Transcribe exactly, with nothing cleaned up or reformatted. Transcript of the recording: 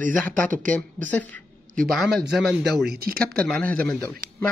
الازاحه بتاعته بكام؟ بصفر. يبقى عمل زمن دوري، T capital معناها زمن دوري.